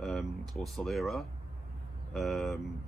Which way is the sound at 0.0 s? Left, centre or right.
Centre.